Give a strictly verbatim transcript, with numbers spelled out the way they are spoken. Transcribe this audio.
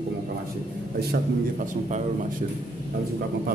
Kòman ou ka mache. Paske chak moun gen fason pa yo mache. Sa vle di ou ka pran pa.